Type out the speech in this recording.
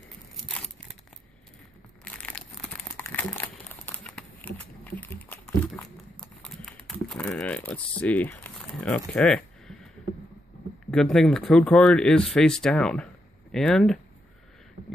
Alright, let's see. Okay. Good thing the code card is face down. And